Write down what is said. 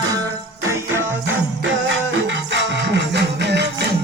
ஐயா.